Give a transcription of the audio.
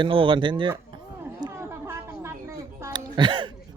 นต์โอ้คอนเทนต์เยอะ พากันนับเลขใส่